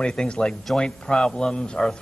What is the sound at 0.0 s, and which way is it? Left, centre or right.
Speech, centre.